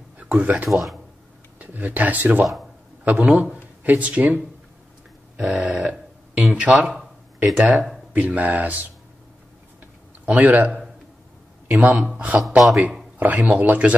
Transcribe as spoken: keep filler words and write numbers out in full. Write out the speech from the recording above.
Qüvvəti var, təsiri var və bunu heç kim e, inkar edə bilməz. Ona görə İmam Xattabi rahimehullah gözəl.